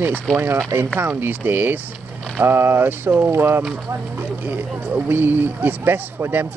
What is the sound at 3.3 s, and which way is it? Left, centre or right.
Speech, right.